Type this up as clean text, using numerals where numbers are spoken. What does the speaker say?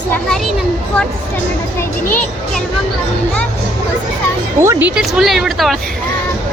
ಲಹರಿ, ನಾನು fourth standard ಓದ್ತಾ ಇದ್ದೀನಿ. ಕೆಲಮಂಗ್ಲದಿಂದ ಹೊಸ. ಓ, ಡೀಟೇಲ್ಸ್ ಫುಲ್ ಹೇಳ್ಬಿಡ್ತಾವಳ.